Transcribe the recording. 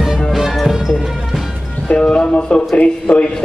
Te adoramos, oh Cristo, y